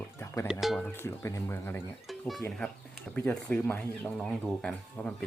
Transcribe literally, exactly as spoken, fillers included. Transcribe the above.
อยากไปไหนนะพอเราขี่รถไปในเมืองอะไรเงี้ยโอเคนะครับเดี๋ยวพี่จะซื้อมาให้น้องๆดูกันว่ามันเป็น